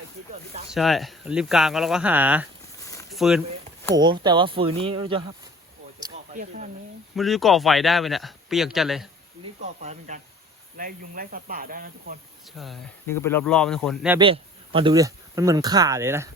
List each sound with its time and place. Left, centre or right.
0.7 s speech: centre
3.9 s speech: centre
6.3 s speech: right
7.2 s speech: centre
9.8 s speech: right
12.5 s speech: centre
14.2 s speech: centre